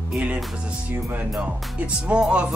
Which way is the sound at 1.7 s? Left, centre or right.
Centre.